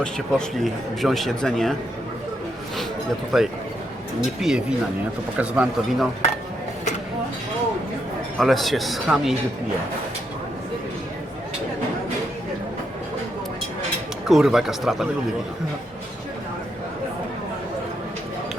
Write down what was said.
Goście poszli wziąć jedzenie. Ja tutaj nie piję wina, nie? To pokazywałem to wino. Ale się schamię i wypiję. Kurwa, jaka strata, nie lubię wina.